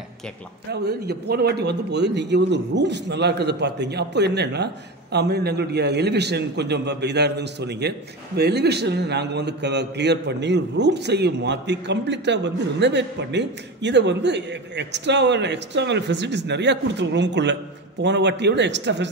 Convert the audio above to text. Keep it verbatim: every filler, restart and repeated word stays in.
கேட்கலாம். அதாவது நீங்கள் போன வாட்டி வந்தபோது நீங்கள் வந்து ரூம்ஸ் நல்லா இருக்கிறத பார்த்தீங்க. அப்போ என்னென்னா, ஐ மீன் எங்களுடைய எலிவேஷன் கொஞ்சம் இதாக இருந்துன்னு சொன்னீங்க. இப்போ எலிவேஷன் நாங்கள் வந்து க கிளியர் பண்ணி ரூம்ஸையும் மாற்றி கம்ப்ளீட்டாக வந்து ரினோவேட் பண்ணி இதை வந்து extra extra facilities நிறையா கொடுத்துருக்கோம். ரூம்குள்ளே போன வாட்டியை விட எக்ஸ்ட்ரா.